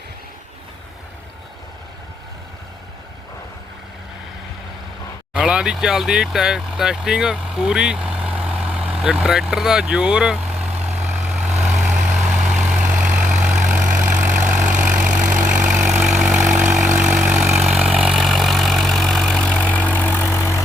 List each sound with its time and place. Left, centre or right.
5.3 s speech: centre
10.8 s vehicle: centre
17.6 s vehicle: centre
19.7 s vehicle: left